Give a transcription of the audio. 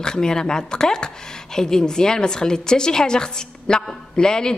الخميره مع الدقيق، حيدي مزيان، ما تخلي حتى شي حاجة أختي، لا لا.